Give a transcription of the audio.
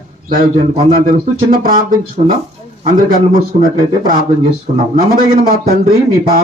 దైవజనులు కొందని తెలుస్తూ చిన్న ప్రార్థించుకుందాం. అందరి కళ్ళు మూసుకున్నట్లయితే ప్రార్థన చేసుకుందాం. నమ్మదగిన మా తండ్రి, మీ.